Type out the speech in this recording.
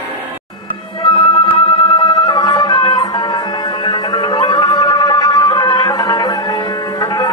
(no speech)